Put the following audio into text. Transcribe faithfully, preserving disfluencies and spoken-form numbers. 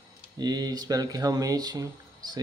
E espero que realmente